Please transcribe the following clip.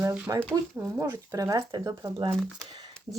в майбутньому можуть привести до проблем.